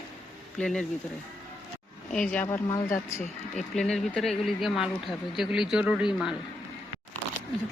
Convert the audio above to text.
প্লেনের ভিতরে। এই যে আবার মাল যাচ্ছে এই প্লেনের ভিতরে, এগুলি দিয়ে মাল উঠাবে, যেগুলি জরুরি মাল।